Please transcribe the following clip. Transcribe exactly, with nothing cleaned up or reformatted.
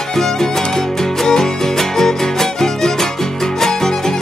(no speech)